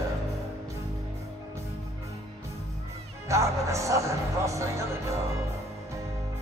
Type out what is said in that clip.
Gone with the southern cross the yellow dog.